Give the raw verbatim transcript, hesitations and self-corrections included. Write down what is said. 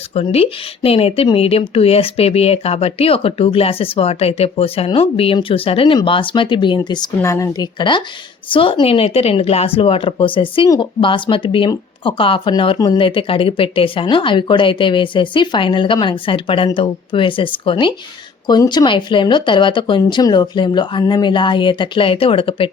పోసుకోండి. నేనైతే medium two years బేబీయే కాబట్టి ఒక two glasses water అయితే పోసాను. బియ్యం చూసారా, నేను బాస్మతి బియ్యం తీసుకున్నానండి ఇక్కడ. సో నేనైతే రెండు గ్లాసులు వాటర్ పోసేసి బాస్మతి బియ్యం ఒక half an hour ముందైతే కడిగి పెట్టేశాను. అవి కూడా అయితే వేసేసి ఫైనల్గా మనకు సరిపడంత ఉప్పు వేసేసుకొని కొంచెం హై ఫ్లేమ్లో, తర్వాత కొంచెం లో ఫ్లేమ్లో అన్నం ఇలా అయ్యేటట్లు అయితే ఉడకపెట్టు.